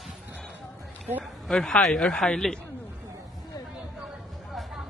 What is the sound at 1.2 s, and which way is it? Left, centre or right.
Speech, centre.